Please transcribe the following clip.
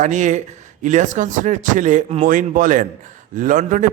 জানিয়ে ইলিয়াস কাঞ্চনের ছেলে মঈন বলেন, লন্ডনে।